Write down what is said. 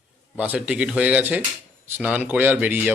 বাসের টিকিট হয়ে গেছে, স্নান করে আর বেরিয়ে যাব।